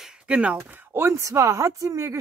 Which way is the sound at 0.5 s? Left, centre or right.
Right.